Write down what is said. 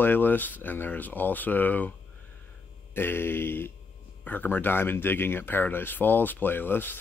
Playlist, and there is also a Herkimer Diamond Digging at Paradise Falls playlist.